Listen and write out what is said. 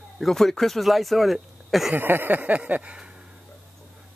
You gonna put the Christmas lights on it?